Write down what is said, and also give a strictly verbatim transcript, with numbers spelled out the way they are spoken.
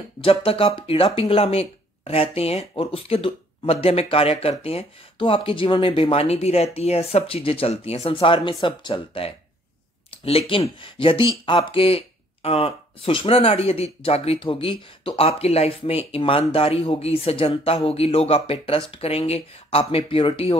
जब तक आप इड़ा पिंगला में रहते हैं और उसके मध्य में कार्य करते हैं तो आपके जीवन में बेईमानी भी रहती है, सब चीजें चलती हैं, संसार में सब चलता है। लेकिन यदि आपके सुषुम्ना नाड़ी यदि जागृत होगी तो आपकी लाइफ में ईमानदारी होगी, सज्जनता होगी, लोग आप पे ट्रस्ट करेंगे, आप में प्योरिटी होगी।